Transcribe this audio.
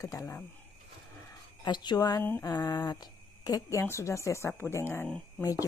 Ke dalam acuan kek yang sudah saya sapu dengan.